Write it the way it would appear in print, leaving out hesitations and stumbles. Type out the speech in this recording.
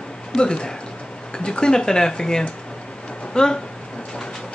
Look at that. Could you clean up that Afghan? Huh?